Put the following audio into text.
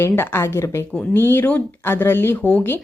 ಆಗಿರಬೇಕು. ನೀರು ಅದರಲ್ಲಿ ಹೋಗಿ.